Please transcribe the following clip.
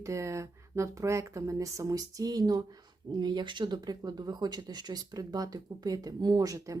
Над проектами не самостійно. Якщо, до прикладу, ви хочете щось придбати, купити, можете.